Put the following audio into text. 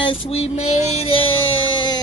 Yes, we made it.